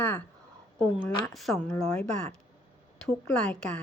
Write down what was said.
องค์ละ 200 บาท ทุกรายการ